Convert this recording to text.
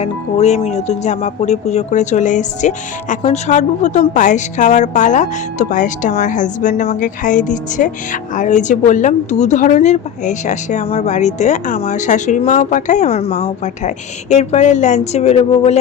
করে আমি নতুন জামা পরে পুজো করে চলে এসেছি। এখন সর্বপ্রথম পায়েস খাওয়ার পালা। তো পায়েসটা আমার হাজব্যান্ড আমাকে খাইয়ে দিচ্ছে। আর ওই যে বললাম দু ধরনের পায়েস আসে আমার বাড়িতে, আমার শাশুড়ি মাও পাঠায়, আমার মাও পাঠায়। এরপরে লাঞ্চে বেরোবো বলে।